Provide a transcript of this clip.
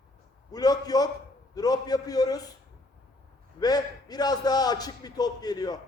Blok yok. Drop yapıyoruz. Ve biraz daha açık bir top geliyor.